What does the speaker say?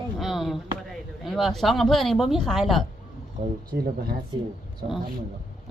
เออ มันบ่สองอำเภอนี่บ่มีขายแล้ว ข้อยขี่รถไปหาซื้อสองสามมื้อแล้ว